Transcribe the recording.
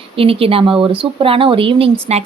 இன்றைக்கி நம்ம ஒரு சூப்பரான ஒரு ஈவினிங் ஸ்நாக்ஸ்.